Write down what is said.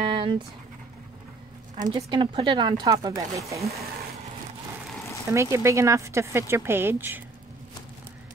And I'm just going to put it on top of everything. So make it big enough to fit your page.